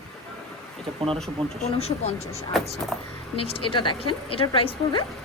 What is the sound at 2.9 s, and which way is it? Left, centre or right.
Speech, centre.